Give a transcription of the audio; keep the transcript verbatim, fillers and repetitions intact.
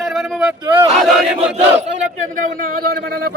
వనము వద్దు, సౌలభ్యంగా ఉన్న ఆదోని మండలం.